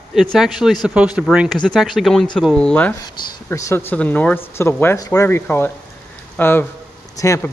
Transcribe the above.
It's actually supposed to bring, because it's actually going to the left, or so to the north, to the west, whatever you call it, of Tampa.